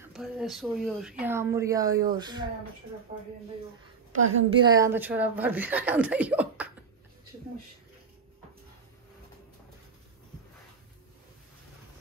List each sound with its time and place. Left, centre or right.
0.0 s speech: centre
3.1 s speech: right
4.1 s a woman's voice: right
4.6 s speech: centre